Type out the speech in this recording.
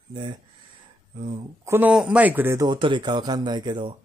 ね。うん、このマイクでどう撮るかわかんないけど、